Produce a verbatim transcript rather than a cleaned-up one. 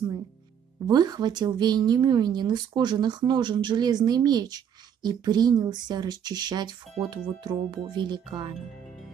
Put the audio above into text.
Выхватил Вейнемёйнен из кожаных ножен железный меч и принялся расчищать вход в утробу великана.